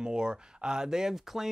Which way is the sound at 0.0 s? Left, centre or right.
Right.